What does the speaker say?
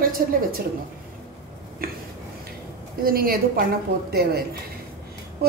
டெம்பரேச்சரில் வச்சுருங்க. இது நீங்கள் எதுவும் பண்ண தேவையில்லை.